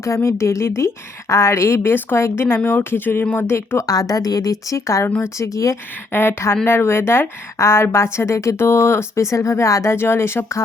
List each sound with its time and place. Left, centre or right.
0.0 s a woman's voice: left
3.8 s a woman's voice: left
5.0 s a woman's voice: left
5.4 s speech: left
6.1 s a woman's voice: left